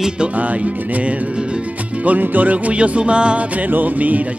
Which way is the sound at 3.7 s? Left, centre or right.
Right.